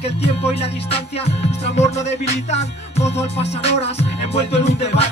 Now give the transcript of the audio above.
Que el tiempo y la distancia nuestro amor no debilitan. Gozo al pasar horas envuelto en un debate.